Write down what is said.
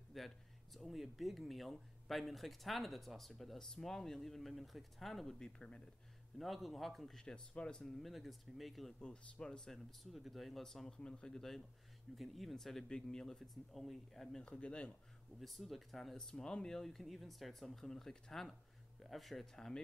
That it's only a big meal by Mincha Ketana that's aser, but a small meal even by Mincha Ketana would be permitted. And the minhag is to be making like both svaras and a besuda gedayla samach mincha gedayla. You can even set a big meal if it's only at mincha gedayla. Uvisuda ketana, a small meal, you can even start samach mincha ketana.